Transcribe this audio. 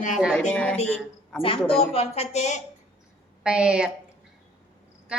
ตัวไหนแน่ พอดี มี สามตัวก่อนค่ะเจ๊ 8